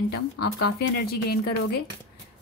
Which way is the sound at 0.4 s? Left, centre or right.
Left.